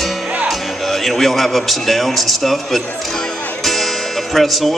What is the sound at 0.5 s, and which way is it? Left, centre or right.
A man's voice, centre.